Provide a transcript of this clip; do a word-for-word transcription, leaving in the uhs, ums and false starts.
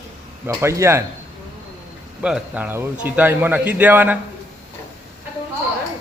બફાઈ ગયા ને? બસ તાણ હવે સીધા એમાં નાખી જ દેવાના. આ થોડું.